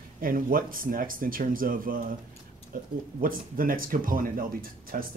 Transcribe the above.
And what's next in terms of what's the next component that'll be tested?